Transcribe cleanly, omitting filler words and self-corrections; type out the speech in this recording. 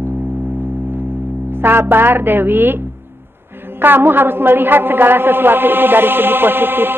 Sabar, Dewi. Kamu harus melihat segala sesuatu itu dari segi positif.